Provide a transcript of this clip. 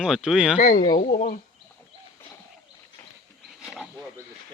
หัวจุ้ยเหรอ แกล้งเหงาบ้าง